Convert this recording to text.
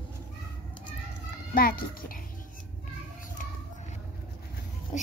बाकी की डायरी।